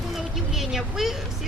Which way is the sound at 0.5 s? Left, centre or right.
Centre.